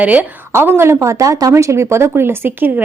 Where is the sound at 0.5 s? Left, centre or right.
Right.